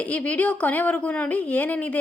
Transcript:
ಈ ವಿಡಿಯೋ ಕೊನೆವರೆಗೂ ನೋಡಿ, ಏನೇನಿದೆ.